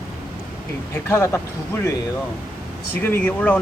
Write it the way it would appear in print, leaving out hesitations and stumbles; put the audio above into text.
이 백화가 딱 두 분류예요. 지금 이게 올라오는.